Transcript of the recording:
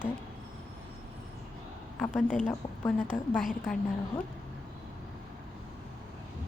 तर आपण त्याला ओपन आता बाहेर काढणार आहोत.